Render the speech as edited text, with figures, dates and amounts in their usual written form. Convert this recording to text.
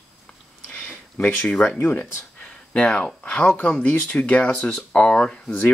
Make sure you write units. Now, how come these two gases are 0?